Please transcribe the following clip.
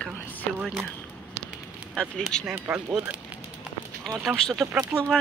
Сегодня отличная погода. Вот там что-то проплывает.